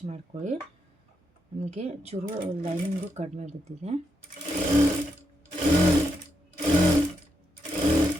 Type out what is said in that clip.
ಮಾಡ್ಕೊಳ್ಳಿ. ನಮಗೆ ಚೂರು ಲೈನಿಂಗು ಕಡಿಮೆ ಬಿದ್ದಿದೆ.